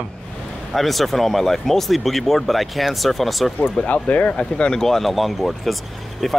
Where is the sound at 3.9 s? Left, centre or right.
Left.